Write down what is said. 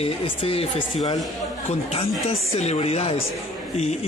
Este festival con tantas celebridades y